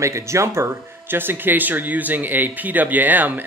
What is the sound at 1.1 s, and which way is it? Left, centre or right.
Speech, right.